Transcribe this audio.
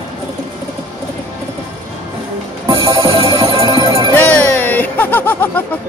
Yay!